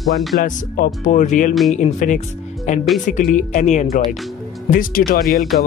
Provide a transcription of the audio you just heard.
OnePlus, Oppo, Realme, Infinix, and basically any Android. This tutorial covers